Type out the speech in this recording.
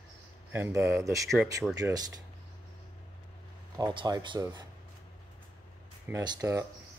And the strips were just all types of messed up.